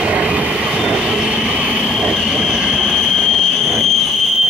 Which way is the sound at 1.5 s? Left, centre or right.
Right.